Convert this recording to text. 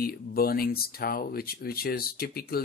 Burning stove, which is typically